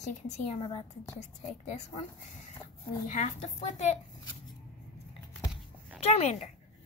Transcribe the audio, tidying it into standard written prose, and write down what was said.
As you can see, I'm about to just take this one. We have to flip it. Charmander.